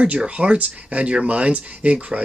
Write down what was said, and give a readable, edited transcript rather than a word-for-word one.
Your hearts and your minds in Christ.